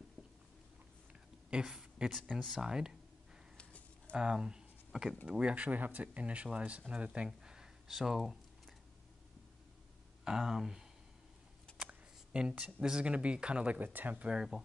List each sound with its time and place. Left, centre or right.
1.5 s a sound: centre
2.5 s speech: centre
4.1 s speech: centre
10.2 s speech: centre